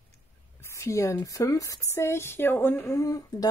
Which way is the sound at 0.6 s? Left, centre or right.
Left.